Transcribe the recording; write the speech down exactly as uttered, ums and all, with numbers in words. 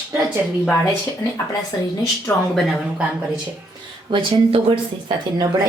Extra ચરબી બાળે છે અને આપણા શરીરને સ્ટ્રોંગ બનાવવાનું કામ કરે છે. વજન તો ઘટશે, સાથે નબળાઈ.